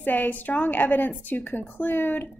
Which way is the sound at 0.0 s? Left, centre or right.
Left.